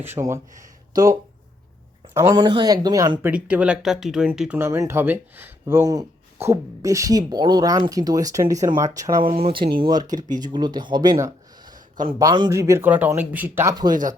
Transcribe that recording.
সময়। তো আমার মনে হয় একদমই আনপ্রেডিক্টেবল একটা টি-20 টুর্নামেন্ট হবে এবং খুব বেশি বড় রান কিন্তু ওয়েস্ট ইন্ডিজের মাঠ ছাড়া আমার মনে হচ্ছে নিউ ইয়র্কের পিচগুলোতে হবে না, কারণ বাউন্ডারি বের করাটা অনেক বেশি টাফ হয়ে যাচ্ছে।